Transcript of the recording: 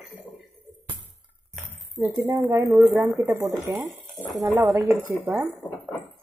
இந்த சின்ன வெங்காயம் 100 கிராம் கிட்ட போட்டிருக்கேன். இது நல்லா வதங்கிடுச்சு. இப்போ.